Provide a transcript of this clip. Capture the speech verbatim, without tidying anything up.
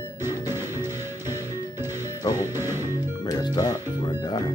Uh oh. I better stop before I die.